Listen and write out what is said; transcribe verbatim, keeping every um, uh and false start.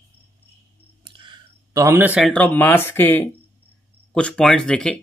तो हमने centre of mass के कुछ पॉइंट्स देखे।